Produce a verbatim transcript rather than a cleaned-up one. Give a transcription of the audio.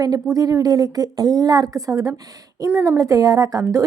എന്റെ പുതിയൊരു വീഡിയോയിലേക്ക് എല്ലാവർക്കും സ്വാഗതം. ഇന്ന് നമ്മൾ തയ്യാറാക്കുന്നത്.